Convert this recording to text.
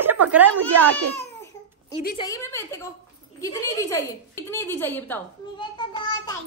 पकड़ा है मुझे आके। ईदी चाहिए मेरे बेटे को? कितनी ईदी चाहिए, कितनी ईदी चाहिए बताओ? मुझे तो दो।